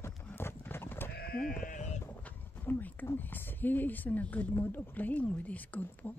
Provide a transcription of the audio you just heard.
Oh my goodness, he is in a good mood of playing with his good ball.